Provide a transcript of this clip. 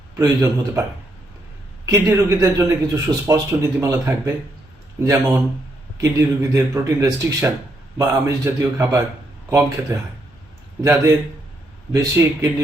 প্রয়োজন হতে পারে। কিডনি রোগীদের জন্য কিছু সুস্পষ্ট নীতিমালা থাকবে, যেমন কিডনি রোগীদের প্রোটিন রেস্ট্রিকশন বা আমিষ জাতীয় খাবার কম খেতে হয়। যাদের বেশি কিডনি